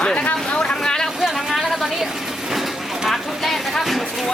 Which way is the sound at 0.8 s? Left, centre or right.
Centre.